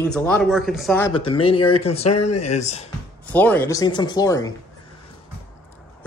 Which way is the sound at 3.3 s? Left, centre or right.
Centre.